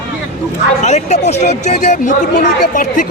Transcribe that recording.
আরেকটা প্রশ্ন হচ্ছে যে মুকুটমণিকে প্রার্থী।